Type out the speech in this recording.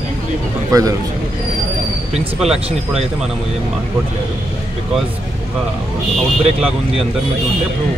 Food poison విషయం. Principal action ఇప్పుడైతే మనము ఏం అనుకోవట్లేదు. Because ఒక అవుట్ బ్రేక్ లాగా ఉంది అందరి మీద ఉంటే ఇప్పుడు.